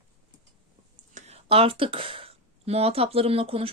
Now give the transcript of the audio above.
Artık muhataplarımla konuşmak.